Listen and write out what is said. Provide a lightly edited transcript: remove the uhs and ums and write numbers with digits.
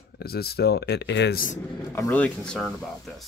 Is it still? It is. I'm really concerned about this.